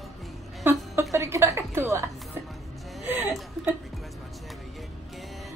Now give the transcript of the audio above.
¿Pero qué es lo que tú haces?